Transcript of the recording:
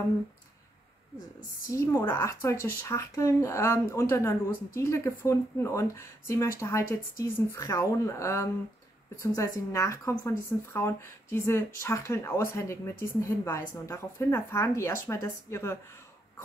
7 oder 8 solche Schachteln unter einer losen Diele gefunden und sie möchte halt jetzt diesen Frauen, beziehungsweise den Nachkommen von diesen Frauen, diese Schachteln aushändigen mit diesen Hinweisen. Und daraufhin erfahren die erstmal, dass ihre